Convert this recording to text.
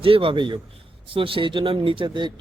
যেভাবেই হোক। সো সেই জন্য আমি নিচে দিয়ে একটু।